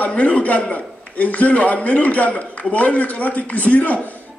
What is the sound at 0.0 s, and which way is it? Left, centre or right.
A man's voice, left.